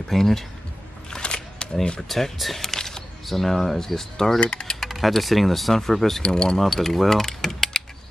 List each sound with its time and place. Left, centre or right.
0.1 s speech: centre
1.1 s single-lens reflex camera: left
2.0 s speech: centre
4.4 s speech: left
4.7 s speech: centre
6.2 s speech: left
6.6 s mechanisms: centre